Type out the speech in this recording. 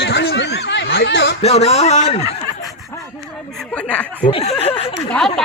อีกครั้งหนึ่งหายน้ำ แนวนาน หัวหน้า